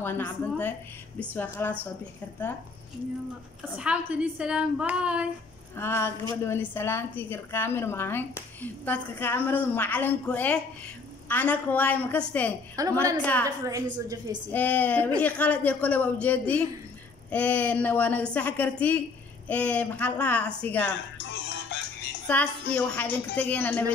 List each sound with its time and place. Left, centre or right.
0.0 s a woman's voice: centre
3.7 s a woman's voice: centre
5.8 s a woman's voice: centre
12.8 s a woman's voice: centre
13.2 s a woman's voice: centre
13.9 s a woman's voice: centre
14.5 s a woman's voice: centre
22.2 s a woman's voice: centre